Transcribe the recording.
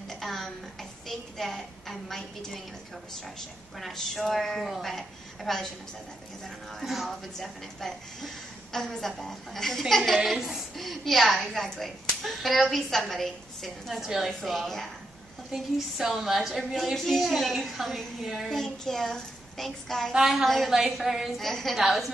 I think that I might be doing it with Cobra Starship. We're not sure, cool. But I probably shouldn't have said that because I don't know at all if it's definite, but was that bad? Fingers. Yeah, exactly. But it'll be somebody soon. so That's really cool. Yeah. Well, thank you so much. I really appreciate you coming here. Thank you. Thanks, guys. Bye, Hollywood Lifers. That was